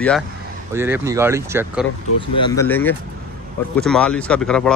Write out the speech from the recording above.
दिया है। और ये अपनी गाड़ी चेक करो, तो उसमें अंदर लेंगे और कुछ माल इसका बिखरा पड़ा।